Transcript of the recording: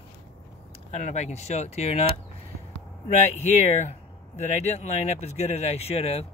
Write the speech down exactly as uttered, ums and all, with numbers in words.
I don't know if I can show it to you or not. Right here, that I didn't line up as good as I should have.